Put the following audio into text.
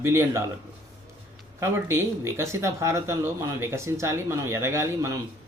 Billion డాలర్లు. కాబట్టి వికసిత భారతంలో మనం వికసించాలి, మనం ఎదగాలి, మనం.